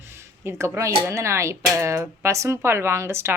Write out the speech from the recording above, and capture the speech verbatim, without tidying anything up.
இதுக்கப்புறம் இது வந்து நான் இப்போ பசும்பால் வாங்க ஸ்டார்ட்.